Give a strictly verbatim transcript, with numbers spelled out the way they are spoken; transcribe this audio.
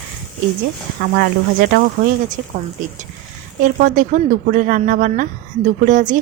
এই যে আমার আলু ভাজাটাও হয়ে গেছে কমপ্লিট। এরপর দেখুন দুপুরে রান্না বান্না। দুপুরে আজকে।